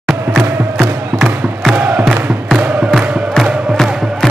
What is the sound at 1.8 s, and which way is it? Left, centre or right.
Music, right.